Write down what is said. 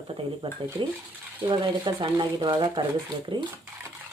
ತೆಗಿಲಿಕ್ಕೆ ಬರ್ತೈತ್ರಿ. ಇವಾಗ ಇದಕ್ಕೆ ಸಣ್ಣಾಗಿದ್ರೊಳಗೆ ಕರಗಿಸ್ಬೇಕು ರೀ.